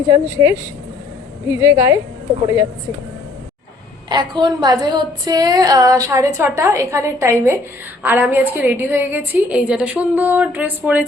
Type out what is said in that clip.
শেষ, ভিজে গায়ে ওপরে যাচ্ছি। এখন বাজে হচ্ছে 6:30 এখানের টাইমে, আর আমি আজকে রেডি হয়ে গেছি। এই যেটা সুন্দর ড্রেস পরেছি।